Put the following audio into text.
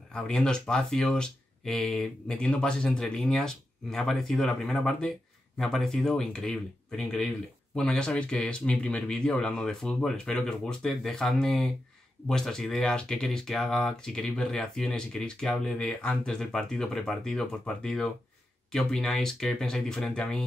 Abriendo espacios, metiendo pases entre líneas. Me ha parecido la primera parte, me ha parecido increíble, pero increíble. Bueno, ya sabéis que es mi primer vídeo hablando de fútbol, espero que os guste. Dejadme vuestras ideas, qué queréis que haga, si queréis ver reacciones, si queréis que hable de antes del partido, prepartido, postpartido, qué opináis, qué pensáis diferente a mí.